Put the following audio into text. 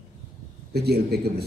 PJLP.